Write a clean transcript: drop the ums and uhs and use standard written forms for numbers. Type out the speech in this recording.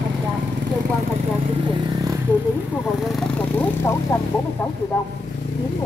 Thanh tra, cơ quan thanh tra kiến nghị xử lý thu hồi ngân sách nhà nước 646 triệu đồng. Kiến nghị.